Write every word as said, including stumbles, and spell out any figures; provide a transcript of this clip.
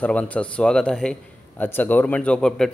सर्वांचं स्वागत आहे. आजचा government job update.